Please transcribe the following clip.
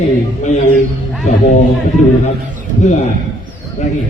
มายังสพพัทลุงนะครับ เพื่อ รายละเอียด